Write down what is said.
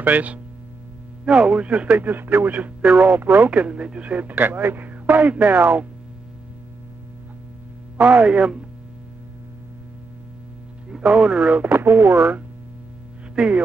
Interface? No, it was just they were all broken and they just had to. Okay. Right now, I am the owner of 4 steel.